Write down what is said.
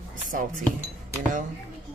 Salty, you know?